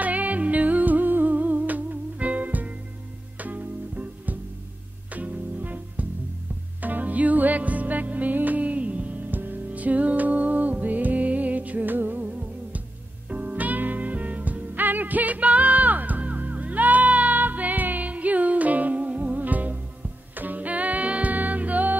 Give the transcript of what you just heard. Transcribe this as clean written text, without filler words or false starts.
New. You expect me to be true and keep on loving you. And